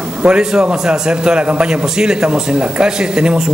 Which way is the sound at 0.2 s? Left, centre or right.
Centre.